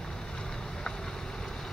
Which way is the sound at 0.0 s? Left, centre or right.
Centre.